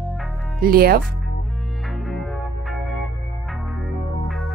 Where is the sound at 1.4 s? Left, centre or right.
Centre.